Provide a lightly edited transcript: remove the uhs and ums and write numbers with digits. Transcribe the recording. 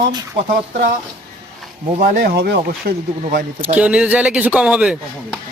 কথাবার্তা মোবাইলে হবে অবশ্যই, যদি কোনো ভাই নিতে চায়। কেউ নিতে চাইলে কিছু কম হবে। কম হবে।